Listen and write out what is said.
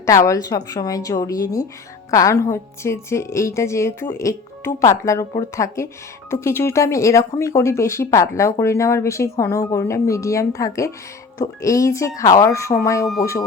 Towel সবসময় জড়িয়ে নিই, কারণ হচ্ছে যে এইটা যেহেতু একটু পাতলার ওপর থাকে, তো খিচুড়িটা আমি এরকমই করি, বেশি পাতলাও করি না আবার বেশি ঘনও করি না, মিডিয়াম থাকে। তো এই যে খাওয়ার সময় ও বসে।